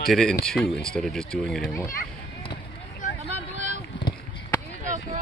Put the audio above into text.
Did it in two instead of just doing it in one. Come on, Blue. Here you go, girl.